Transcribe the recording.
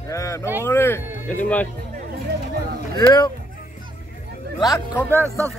Yeah, no worry. Thank you so much. Yep. Like, comment, subscribe.